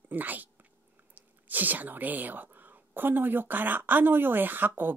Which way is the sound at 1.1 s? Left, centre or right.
Right.